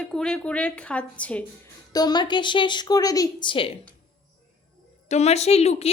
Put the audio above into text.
কুড়ে কুড়ে খাচ্ছে, তোমাকে শেষ করে দিচ্ছে। তোমার সেই লুকিয়ে।